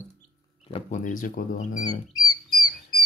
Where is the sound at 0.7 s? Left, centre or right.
Left.